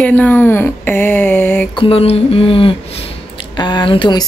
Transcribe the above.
Não, como eu não tenho um